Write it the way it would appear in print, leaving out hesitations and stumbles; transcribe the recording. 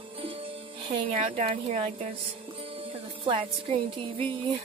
Hang out down here like there's a flat screen TV.